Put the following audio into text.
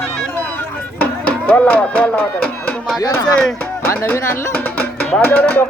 Soul लावा, soul लावा त्याला. हा नवीन आणला. बाजवले.